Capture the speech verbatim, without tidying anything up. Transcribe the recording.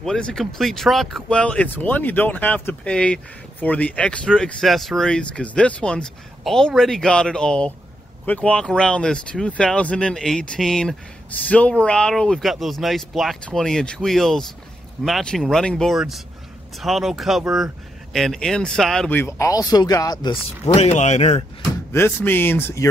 What is a complete truck? Well, it's one you don't have to pay for the extra accessories, 'cause this one's already got it all. Quick walk around this two thousand eighteen Silverado. We've got those nice black twenty inch wheels, matching running boards, tonneau cover, and inside we've also got the spray liner. This means you're